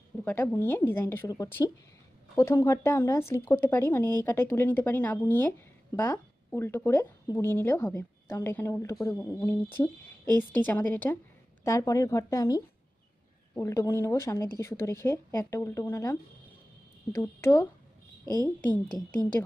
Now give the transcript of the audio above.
দু কাটা বুনিয়ে ডিজাইনটা শুরু করছি। প্রথম ঘরটা আমরা স্লিপ করতে পারি, মানে এই কাটায় তুলে নিতে পারি না বুনিয়ে, বা উল্টো করে বুনিয়ে নিলেও হবে। তো আমরা এখানে উল্টো করে বুনিয়ে নিচ্ছি, এই স্টিচ আমাদের এটা। তারপরের ঘরটা আমি উল্টো বুনিয়ে নেবো, সামনের দিকে সুতো রেখে একটা উল্টো বোনালাম, দুটো, এই তিনটে, তিনটে।